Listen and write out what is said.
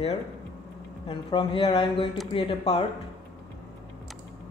Here, and from here I am going to create a part.